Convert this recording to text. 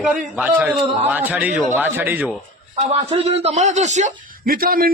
વાછડી જુઓ, વાછડી જુઓ. આ વાછડી જોઈને તમારા દ્રશ્ય મિત્રા.